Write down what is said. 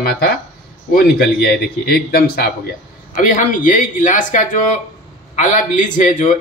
था वो निकल गया है, देखिए एकदम साफ हो गया। अभी हम यही गिलास का जो आला ब्लीच है, जो